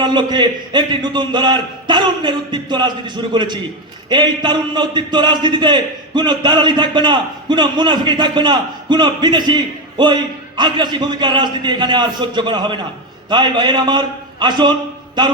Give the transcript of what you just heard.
লক্ষ্যে একটি নতুন ধারার তারুণ্যের উদ্দীপ্ত রাজনীতি শুরু করেছি। এই তারুণ্য উদ্দীপ্ত রাজনীতিতে কোনো দালালি থাকবে না, কোনো মুনাফিকি থাকবে না, কোনো বিদেশি ওই আগ্রাসী ভূমিকার রাজনীতি এখানে আর সহ্য করা হবে না। তাই ভাইয়ের আমার, আসুন।